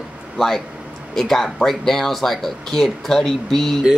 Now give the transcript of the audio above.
Like, it got breakdowns like a Kid Cudi beat.